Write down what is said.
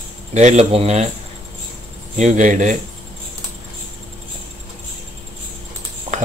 கைடில் போங்க, new guide.